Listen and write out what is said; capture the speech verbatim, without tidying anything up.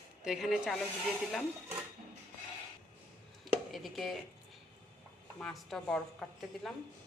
তো এখানে চালও ভিজিয়ে দিলাম, এদিকে মাছটা বরফ কাটতে দিলাম।